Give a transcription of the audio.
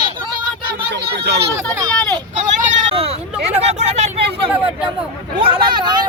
ఇల్లు కూడా కొట్టాము.